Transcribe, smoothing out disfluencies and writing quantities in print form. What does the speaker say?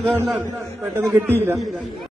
അതുകൊണ്ടാണ് പെട്ടെന്ന് കിട്ടിയില്ല.